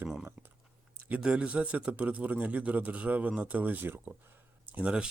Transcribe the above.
Момент. Ідеалізація та перетворення лідера держави на телезірку. І нарешті.